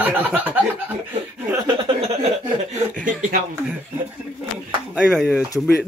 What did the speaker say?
Anh phải chuẩn bị.